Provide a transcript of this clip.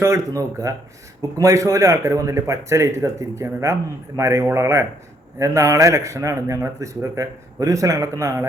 Show എടുത്ത് നോക്കുക. Book my ഷോയിൽ ആൾക്കാർ വന്നില്ലേ, പച്ച ലൈറ്റ് കത്തിരിക്കുകയാണ്. ആ മരയോളകളെ, നാളെ ഇലക്ഷനാണ്. ഞങ്ങളെ തൃശ്ശൂരൊക്കെ ഒരു സ്ഥലങ്ങളൊക്കെ നാളെ.